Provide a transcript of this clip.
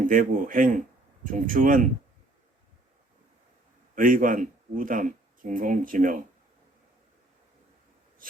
대부 행 중추원 의관 우담 김공지묘.